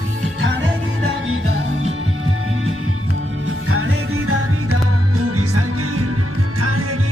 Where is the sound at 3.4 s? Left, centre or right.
Right.